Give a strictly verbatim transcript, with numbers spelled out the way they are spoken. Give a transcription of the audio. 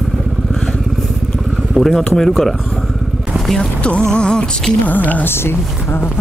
俺が止めるから。やっと着きました。